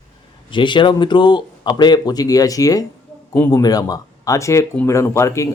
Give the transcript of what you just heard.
જય શ્રી રામ મિત્રો, આપણે પહોંચી ગયા છીએ કુંભ મેળામાં. આ છે કુંભ મેળાનું પાર્કિંગ.